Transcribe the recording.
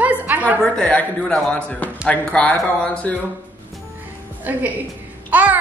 It's my birthday, I can do what I want to. I can cry if I want to. Okay. All